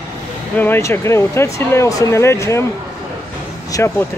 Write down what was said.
Avem aici greutățile, o să ne alegem cea potrivită.